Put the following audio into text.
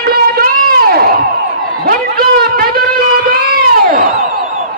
లేదు, ఒంట్లో బెదురు లేదు.